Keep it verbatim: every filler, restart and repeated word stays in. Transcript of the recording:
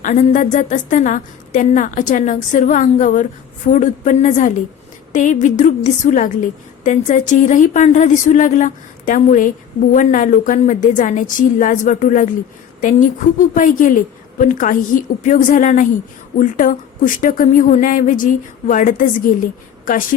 आनंदात जात असताना त्यांना अचानक सर्व अंगावर फोड उत्पन्न झाले. ते विद्रूप दिसू लागले. त्यांचा चेहराही पांढरा दिसू लागला. त्यामुळे बुवांना लोकांमध्ये जाण्याची लाज वाटू लागली. त्यांनी खूप उपाय केले, पण काहीही उपयोग झाला नाही. उलट कुष्ठ कमी होण्याऐवजी वाढतच गेले. काशी.